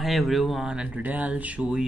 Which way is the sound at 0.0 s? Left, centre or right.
Centre.